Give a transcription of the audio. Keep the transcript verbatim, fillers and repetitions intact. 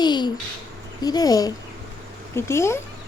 কি রে কিটি?